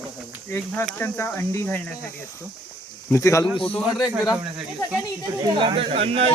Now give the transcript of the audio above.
एक भाग त्यांचा अंडी घालण्यासाठी असतो. नीचे घालून. साठवण्यासाठी असतो.